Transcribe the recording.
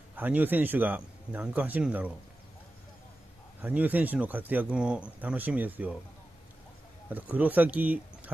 羽生選手が何回走るんだろう。羽生選手の活躍も楽しみですよ。あと黒崎。